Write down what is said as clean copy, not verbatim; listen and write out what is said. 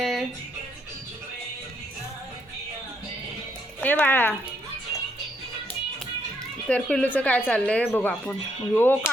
ए बाळा, तर पिल्लूचं काय चाललंय बघू आपण. यो.